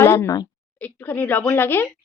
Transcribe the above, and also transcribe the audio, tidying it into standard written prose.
নয়, একটুখানি লবণ লাগে।